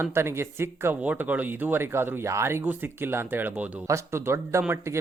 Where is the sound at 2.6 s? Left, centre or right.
Right.